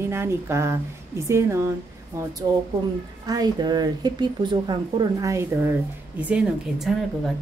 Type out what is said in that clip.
나니까 이제는 조금 아이들 햇빛 부족한 그런 아이들 이제는 괜찮을 것 같아요.